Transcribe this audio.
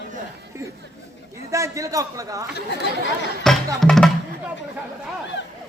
இதுதான் ஜில்கா புலகம்.